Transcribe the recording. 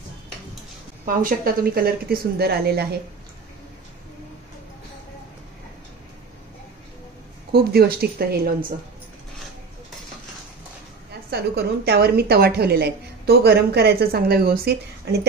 पाहू शकता तुम्ही कलर किती सुंदर आलेला आहे. खूप दिवस टिकतं हे लोणचं. गॅस चालू करून त्यावर मी तवा ठेवलेला आहे, तो गरम करायचा चांगला व्यवस्थित आणि.